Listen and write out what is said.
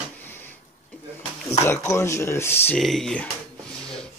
Закончились все.